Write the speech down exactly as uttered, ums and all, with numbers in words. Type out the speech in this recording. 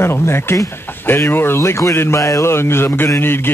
Nicky. Any more liquid in my lungs, I'm gonna need.